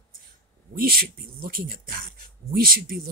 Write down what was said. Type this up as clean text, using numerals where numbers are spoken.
We should be looking at that. We should be